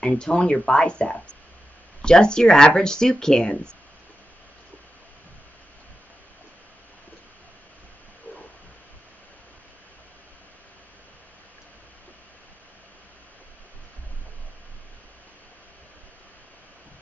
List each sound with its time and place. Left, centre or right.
0.1 s speech: centre